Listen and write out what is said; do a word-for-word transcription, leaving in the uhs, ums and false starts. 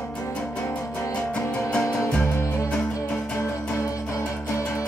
(no speech)